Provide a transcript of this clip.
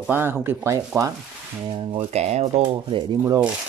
Quá không kịp quay ở quán, ngồi kẻ ô tô để đi mua đồ.